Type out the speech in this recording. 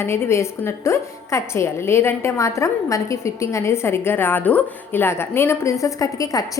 అనేది వేసుకున్నట్టు కట్ చేయాలి. లేదంటే మాత్రం మనకి ఫిట్టింగ్ అనేది సరిగ్గా రాదు. ఇలాగా నేను ప్రిన్సెస్ కట్కి కట్.